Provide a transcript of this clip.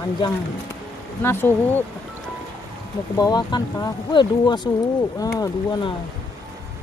Panjang. Nah, suhu. Mau kubawakan kah? Weh, dua suhu. Ah, dua nah.